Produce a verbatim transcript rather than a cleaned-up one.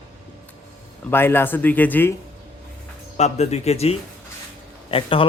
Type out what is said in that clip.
বাইলা আছে দুই কেজি, পাবদা দুই কেজি, একটা হলো।